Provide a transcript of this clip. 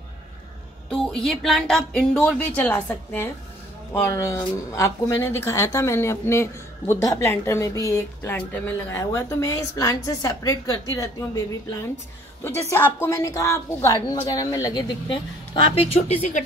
तो ये प्लांट आप इंडोर भी चला सकते हैं। और आपको मैंने दिखाया था, मैंने अपने बुद्धा प्लांटर में भी एक प्लांटर में लगाया हुआ है। तो मैं इस प्लांट से सेपरेट करती रहती हूँ बेबी प्लांट्स। तो जैसे आपको मैंने कहा आपको गार्डन वगैरह में लगे दिखते हैं, तो आप एक छोटी सी।